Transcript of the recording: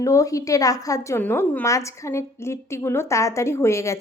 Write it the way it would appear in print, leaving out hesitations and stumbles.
লো হিটে রাখার জন্য মাঝখানের লিট্টিগুলো তাড়াতাড়ি হয়ে গেছে।